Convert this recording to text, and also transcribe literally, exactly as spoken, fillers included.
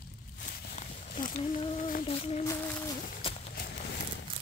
ดอกน้อยๆดอกน้อยๆ